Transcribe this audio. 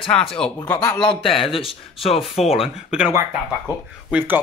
Tart it up. We've got that log there that's sort of fallen. We're going to whack that back up. We've got